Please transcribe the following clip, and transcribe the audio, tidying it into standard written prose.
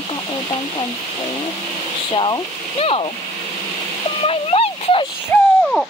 Got a Ben 10 free show? No. My Minecraft show!